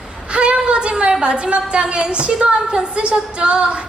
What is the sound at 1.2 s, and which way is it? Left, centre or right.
A woman's voice, right.